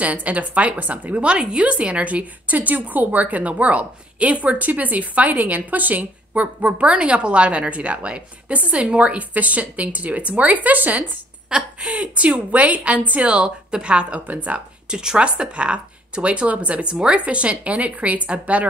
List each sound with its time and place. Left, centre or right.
0.0 s a woman's voice: right
11.5 s speech: right
11.9 s a woman's voice: right
13.2 s speech: right
14.2 s a woman's voice: right
14.9 s speech: centre; by 16.8 s right
16.8 s a woman's voice: right